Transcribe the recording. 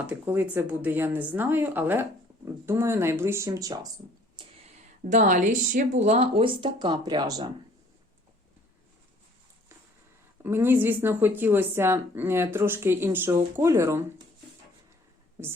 Коли це буде, я не знаю, але думаю, найближчим часом. Далі ще була ось така пряжа. Мені, звісно, хотілося трошки іншого кольору.